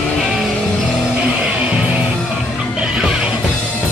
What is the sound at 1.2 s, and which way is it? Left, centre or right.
Music, centre.